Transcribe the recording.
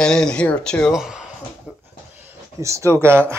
And in here too, you still got